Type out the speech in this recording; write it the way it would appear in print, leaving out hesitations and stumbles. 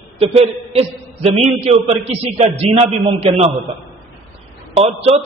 तो फिर इस जमीन के ऊपर किसी का जीना भी मुमकिन ना होता। और चौथा।